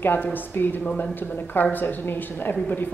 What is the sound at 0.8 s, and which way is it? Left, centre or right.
Speech, centre.